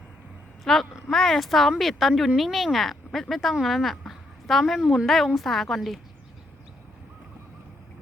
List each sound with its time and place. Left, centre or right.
0.6 s a woman's voice: centre